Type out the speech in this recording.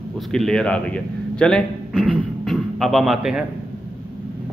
उसकी लेयर आ गई है। चलें अब हम आते हैं।